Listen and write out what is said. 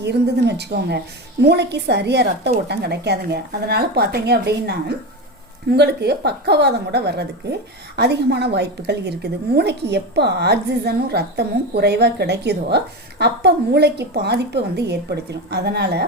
இருந்ததுன்னு வச்சுக்கோங்க, மூளைக்கு சரியாக ரத்த ஓட்டம் கிடைக்காதுங்க. அதனால் பார்த்தீங்க அப்படின்னா உங்களுக்கு பக்கவாதம் கூட வர்றதுக்கு அதிகமான வாய்ப்புகள் இருக்குது. மூளைக்கு எப்போ ஆக்சிஜனும் ரத்தமும் குறைவாக கிடைக்குதோ அப்போ மூளைக்கு பாதிப்பை வந்து ஏற்படுத்திடும். அதனால்